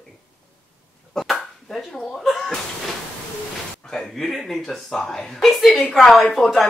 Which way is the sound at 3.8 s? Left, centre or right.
Centre.